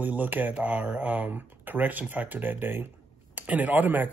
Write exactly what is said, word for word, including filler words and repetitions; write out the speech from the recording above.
Look at our um, correction factor that day, and it automatically